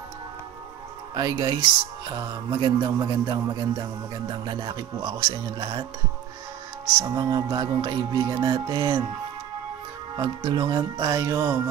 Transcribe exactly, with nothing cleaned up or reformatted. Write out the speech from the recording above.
Hi guys, uh, magandang magandang magandang magandang lalaki po ako sa inyong lahat. Sa mga bagong kaibigan natin, pagtulungan tayo.